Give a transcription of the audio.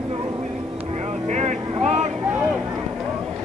Let's hear it. Come on.